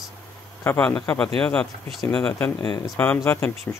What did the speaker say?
Kapağını da kapatacağız. Artık piştiğinde zaten ıspanağımız zaten pişmiş.